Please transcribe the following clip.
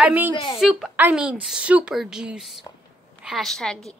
I mean super juice. Hashtag.